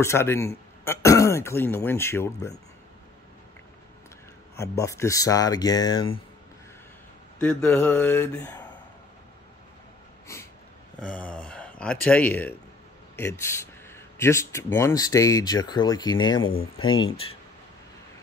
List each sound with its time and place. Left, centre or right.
0.0 s speech: centre
4.6 s speech: centre
7.3 s speech: centre
11.0 s speech: centre